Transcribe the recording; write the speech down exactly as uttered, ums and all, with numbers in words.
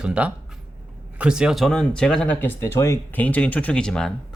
둔다? 글쎄요. 저는 제가 생각했을 때 저의 개인적인 추측이지만.